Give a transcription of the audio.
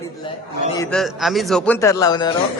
आणि इथं आम्ही झोपून थर लावणार आहोत.